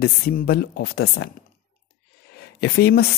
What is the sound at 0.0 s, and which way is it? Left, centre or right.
Speech, left.